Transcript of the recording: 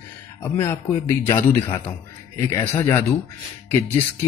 अब मैं आपको एक जादू दिखाता हूँ, एक ऐसा जादू कि जिसकी।